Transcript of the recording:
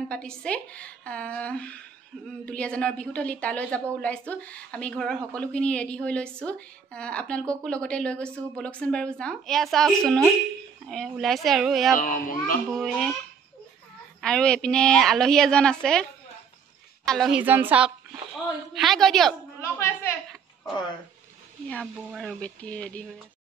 পাতিছে দুলীয়াজানৰ বিহুতলী, তালৈ যাব ওলাইছোঁ। আমি ঘৰৰ সকলোখিনি ৰেডি হৈ লৈছোঁ, আপোনালোককো লগতে লৈ গৈছোঁ। ব'লকচোন বাৰু যাওঁ। এয়া চাওক, চুনু ওলাইছে আৰু এয়া বৌয়ে আৰু এইপিনে আলহী এজন আছে। আলহীজন চাওক, হাই কৈ দিয়ক। এয়া বৌ আৰু বেটি ৰেডি হৈ আছে।